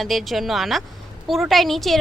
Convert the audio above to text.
আপনাদের জন্য আনা। পুরোটাই নিচে।